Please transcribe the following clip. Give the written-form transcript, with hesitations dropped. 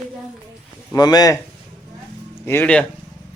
Mummy, इकडे या.